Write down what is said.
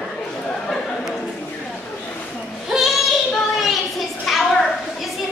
He believes his power is in